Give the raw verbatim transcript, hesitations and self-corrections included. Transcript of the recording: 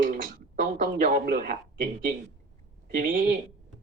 ต้องต้องยอมเลยฮะเก่งจริง ทีนี้